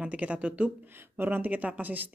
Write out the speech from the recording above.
Nanti kita tutup, baru nanti kita kasih.